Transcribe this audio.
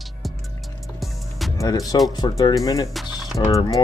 Let it soak for 30 minutes or more.